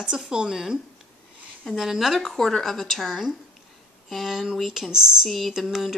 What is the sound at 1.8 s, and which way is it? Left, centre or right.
A woman's voice, centre.